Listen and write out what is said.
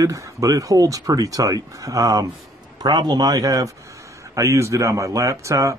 But it holds pretty tight. Problem I have, I used it on my laptop.